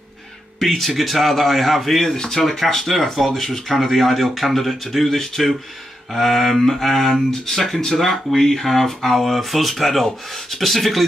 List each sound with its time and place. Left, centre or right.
0.6 s speech: centre
7.7 s speech: centre
8.0 s speech: centre